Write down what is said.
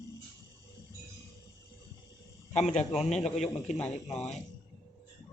ถ้ามันจะล้นเนี่ยเราก็ยกมันขึ้นมาเล็กน้อย